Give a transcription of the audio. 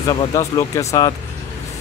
ज़बरदस्त लुक के साथ।